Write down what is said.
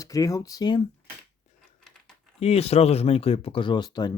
Кріговці. І сразу жменько я покажу останнє.